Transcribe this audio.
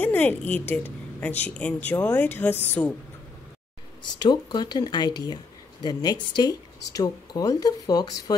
Then I'll eat it." And she enjoyed her soup. Stork got an idea. The next day, Stork called the fox for